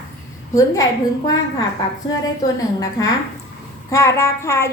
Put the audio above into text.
ผืนใหญ่ผืนกว้างค่ะ ตัดเสื้อได้ตัวหนึ่งนะคะ ค่ะราคา